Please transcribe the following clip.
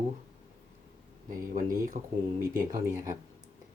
ในวันนี้ก็คงมีเพียงเท่านี้ครับ